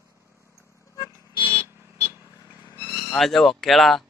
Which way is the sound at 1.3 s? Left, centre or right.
Left.